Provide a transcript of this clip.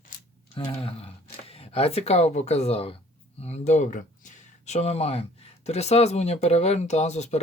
Ага. А цікаво показали. Добре. Що ми маємо? Торісас, Вуньо перевернута, Ансус.